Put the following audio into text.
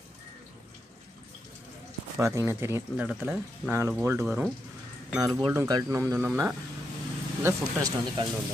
பார்த்தீங்கன்னா தெரியும், இந்த இடத்துல 4 போல்டு வரும். 4 போல்ட்டும் கழட்டணும்னு சொன்னோம்னா இந்த ஃபுட் ரெஸ்ட் வந்து கழண்டு வந்துடும்.